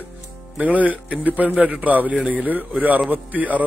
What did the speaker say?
നിങ്ങൾ ഇൻഡിപെൻഡന്റ് ആയിട്ട് ട്രാവൽ ചെയ്യണമെങ്കിൽ ഒരു 60